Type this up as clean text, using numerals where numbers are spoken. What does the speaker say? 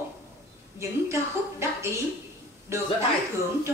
Những ca khúc đắc ý được tán thưởng trong.